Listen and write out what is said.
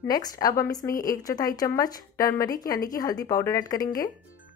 Next अब हम इसमें 1/4 चम्मच टर्मरिक यानी कि हल्दी पाउडर ऐड करेंगे।